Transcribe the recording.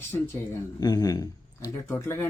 చేయగలను. అంటే టోటల్గా.